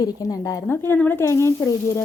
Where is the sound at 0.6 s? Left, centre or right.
Left.